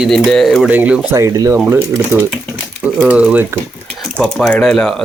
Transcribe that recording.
ഇതിൻ്റെ എവിടെയെങ്കിലും സൈഡിൽ നമ്മൾ എടുത്ത് വെക്കും. പപ്പായയുടെ ഇല.